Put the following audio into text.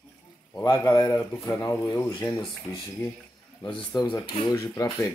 Olá galera do canal do Eugenius Fishing. Nós estamos aqui hoje para pegar.